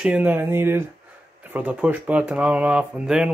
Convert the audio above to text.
In that I needed for the push button on and off, and then